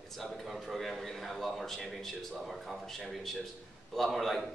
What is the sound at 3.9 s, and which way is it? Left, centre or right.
Speech, centre.